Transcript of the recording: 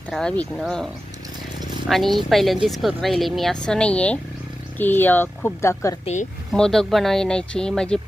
विघ्न. आणि पहिल्यांदाच करून राहिले मी, असं नाही आहे की खूपदा करते. मोदक बनवण्याची माझी.